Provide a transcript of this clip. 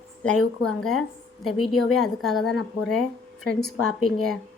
லைவுக்கு வாங்க. இந்த வீடியோவே அதுக்காக தான் நான் போடுறேன். ஃப்ரெண்ட்ஸ் பார்ப்பீங்க.